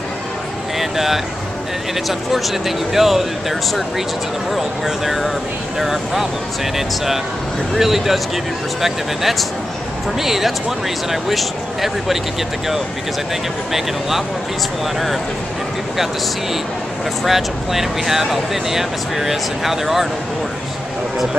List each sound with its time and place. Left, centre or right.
0.7 s speech: centre
13.7 s speech: centre
17.2 s speech: centre